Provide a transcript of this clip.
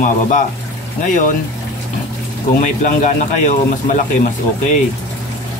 Bumababa. Ngayon, kung may planggana kayo, mas malaki, mas okay.